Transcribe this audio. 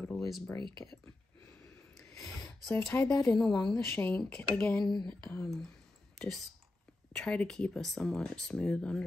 Would always break it. So I've tied that in along the shank. Again, just try to keep a somewhat smooth under.